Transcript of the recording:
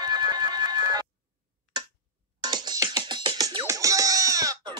(no speech)